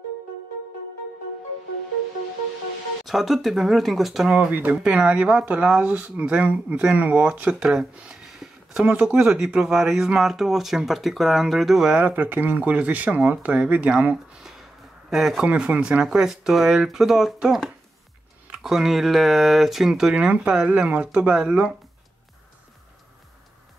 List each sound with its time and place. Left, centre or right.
3.1 s speech: centre
4.3 s speech: right
4.7 s speech: centre
7.6 s a sound: centre
8.8 s speech: centre
12.0 s speech: right
15.0 s speech: centre
15.4 s speech: centre